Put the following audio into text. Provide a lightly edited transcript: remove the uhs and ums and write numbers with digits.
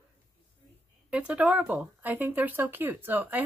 It's adorable. I think they're so cute. So I